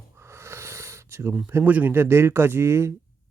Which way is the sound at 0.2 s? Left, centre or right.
Right.